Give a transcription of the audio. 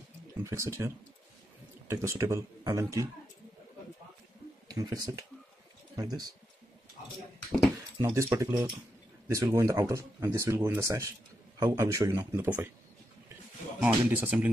and fix it here. Take the suitable Allen key and fix it like this. Now this will go in the outer and this will go in the sash. How I will show you now in the profile. Now again disassembling.